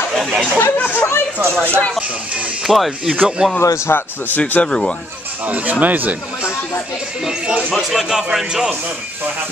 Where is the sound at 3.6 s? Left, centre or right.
Left.